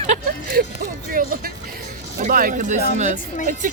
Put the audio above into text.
Bu da arkadaşımız.